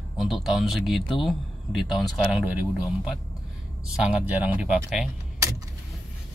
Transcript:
Untuk tahun segitu, di tahun sekarang 2024 sangat jarang dipakai.